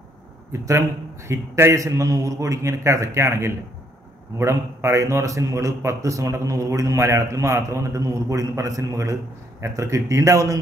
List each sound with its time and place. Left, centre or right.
0.5 s a man's voice: right